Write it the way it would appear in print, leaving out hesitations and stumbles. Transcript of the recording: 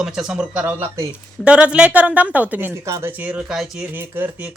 तुमच्या समोर करावं लागतंय. दररोज लय करून दमताव तुम्ही. तेच की कांदा चीर, काय चीर, हे कर, ते.